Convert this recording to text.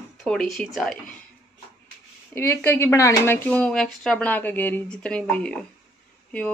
थोड़ी सी चाय। ये एक की बनानी, मैं क्यों एक्स्ट्रा बना के गेरी, जितनी भाई।